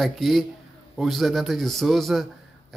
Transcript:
Aqui, o José Dantas de Souza.